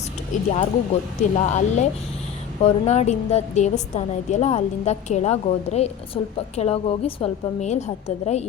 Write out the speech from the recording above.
ಇದು ಯಾರಿಗೂ ಗೊತ್ತಿಲ್ಲ. ಅಲ್ಲೇ ಹೊರನಾಡಿಂದ ದೇವಸ್ಥಾನ ಇದೆಯಲ್ಲ, ಅಲ್ಲಿಂದ ಕೆಳಗೋದರೆ, ಸ್ವಲ್ಪ ಕೆಳಗೋಗಿ ಸ್ವಲ್ಪ ಮೇಲೆ ಹತ್ತಿದ್ರೆ.